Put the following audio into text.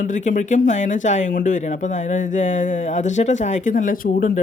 കൊണ്ടിരിക്കുമ്പോഴേക്കും നയന ചായയും കൊണ്ട് വരികയാണ്. അപ്പോൾ നയന ആദർശേട്ടാ ചായക്ക് നല്ല ചൂടുണ്ട്.